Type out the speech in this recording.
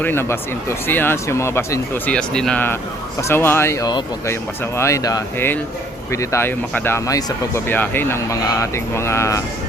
Na bus enthusiast, yung mga bus enthusiast din na pasaway, oo, huwag kayong pasaway dahil pwede tayo makadamay sa pagbabiyahe ng mga ating mga